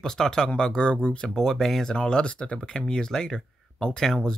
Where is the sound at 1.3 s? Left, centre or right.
Centre.